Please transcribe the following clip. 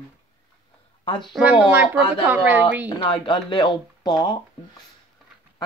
I Remember, my brother can't really read. Like a little box.